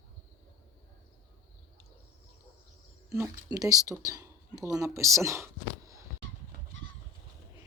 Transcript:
Ну, десь тут було написано.